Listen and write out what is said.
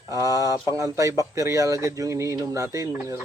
Pang antibacterial agad yung iniinom natin.